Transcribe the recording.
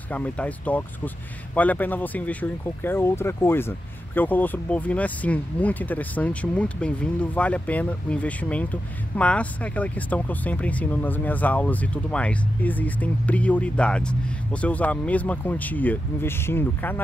Metais tóxicos, vale a pena você investir em qualquer outra coisa, porque o colostro bovino é sim muito interessante, muito bem-vindo, vale a pena o investimento, mas é aquela questão que eu sempre ensino nas minhas aulas e tudo mais, existem prioridades. Você usar a mesma quantia investindo,